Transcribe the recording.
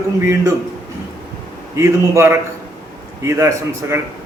വീണ്ടും ഈദ് മുബാറക്, ഈദാശംസകൾ.